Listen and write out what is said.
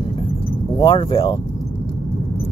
Waterville.